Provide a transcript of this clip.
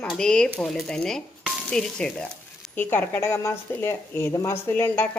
അതേപോലെ തന്നെ തിരിച്ചിടുക. ഈ കർക്കിടക മാസത്തിൽ ഏത് മാസത്തിലുണ്ടാക്കാം.